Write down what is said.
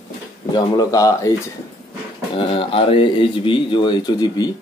जो हम लोग का RAHB जो HOGB।